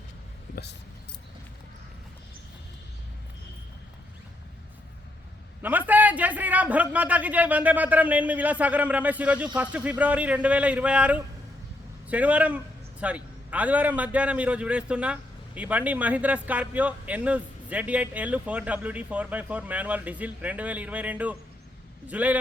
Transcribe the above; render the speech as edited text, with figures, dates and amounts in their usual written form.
Bus. నమస్తే, జై శ్రీరామ్, భరత్ మాతాకి జై, వందే మాతరం. నేను మీ విలాసాగరం రమేష్. ఈరోజు 1 ఫిబ్రవరి 2026 శనివారం, సారీ, ఆదివారం మధ్యాహ్నం ఈరోజు విడేస్తున్నా. ఈ బండి Mahindra Scorpio N Z8L 4WD 4x4 manual diesel 2022 జూలైలో.